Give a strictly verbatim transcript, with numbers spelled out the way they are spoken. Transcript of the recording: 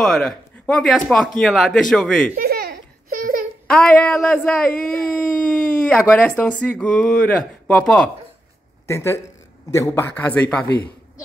Vamos ver as porquinhas lá, deixa eu ver. Ai, elas aí! Agora elas estão seguras. Popó, tenta derrubar a casa aí pra ver.